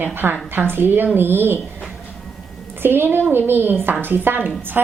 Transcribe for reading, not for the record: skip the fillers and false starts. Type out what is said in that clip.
ผ่านทางซีรีส์เรื่องนี้ ซีรีส์เรื่องนี้มี3ซีซั่น ใช่